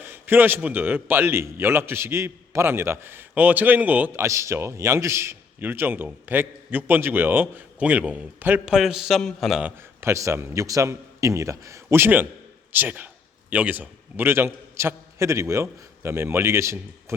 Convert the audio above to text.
필요하신 분들 빨리 연락 주시기 바랍니다. 제가 있는 곳 아시죠? 양주시 율정동 106번지고요. 010-8831-8363입니다. 오시면 제가 여기서 무료 장착 해드리고요. 그다음에 멀리 계신